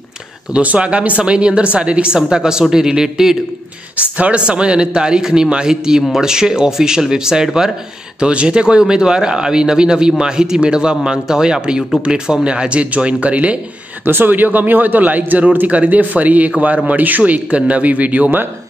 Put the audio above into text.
તો દોસ્તો, આગામી સમયની અંદર શારીરિક ક્ષમતા કસોટી રિલેટેડ સ્થળ, સમય અને તારીખની માહિતી મળશે ઓફિશિયલ વેબસાઇટ પર. તો જે તે કોઈ ઉમેદવાર આવી નવી નવી માહિતી મેળવવા માંગતા હોય, આપણી યુટ્યુબ પ્લેટફોર્મને આજે જ જોઈન કરી લે. દોસ્તો, વિડીયો ગમ્યો હોય તો લાઇક જરૂરથી કરી દે. ફરી એકવાર મળીશું એક નવી વિડીયોમાં.